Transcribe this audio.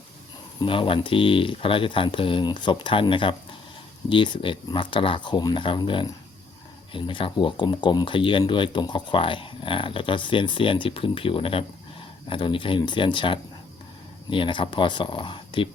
เมื่อวันที่พระราชทานเพลิงศพท่านนะครับ 21 มกราคมนะครับเพื่อน เห็นไหมครับหัวกลมๆขยื่นด้วยตรงคอควายแล้วก็เสี้ยนเสี้ยนที่พื้นผิวนะครับ ตรงนี้ก็เห็นเสี้ยนชัด นี่นะครับพศที่